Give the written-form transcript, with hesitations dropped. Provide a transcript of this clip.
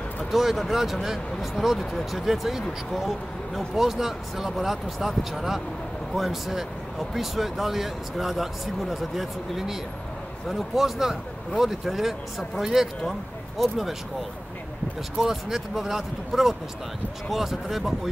A to je da građane, odnosno roditelje čija djeca idu u školu, ne upozna s elaboratom statičara u kojem se opisuje da li je zgrada sigurna za djecu ili nije. Da ne upozna roditelje sa projektom obnove škole. Jer škola se ne treba vratiti u prvotno stanje. Škola se treba